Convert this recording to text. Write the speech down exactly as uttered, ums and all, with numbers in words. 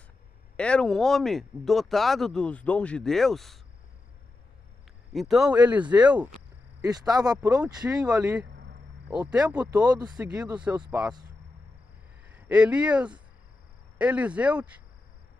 Era um homem dotado dos dons de Deus. Então Eliseu estava prontinho ali, o tempo todo seguindo os seus passos. Elias, Eliseu.